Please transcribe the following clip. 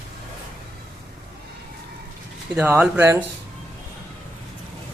ఇది hall friends.